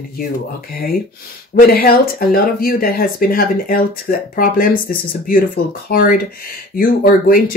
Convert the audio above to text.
You, okay? With health, a lot of you that has been having health problems, this is a beautiful card. You are going to